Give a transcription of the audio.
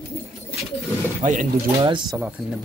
هاي عنده جواز صلاة النبي.